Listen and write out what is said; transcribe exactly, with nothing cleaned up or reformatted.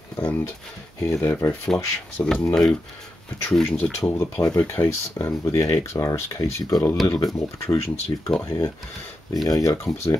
And here they're very flush, so there's no protrusions at all. The Pibow case, and with the A X R S case you've got a little bit more protrusion, so you've got here the uh, yellow composite.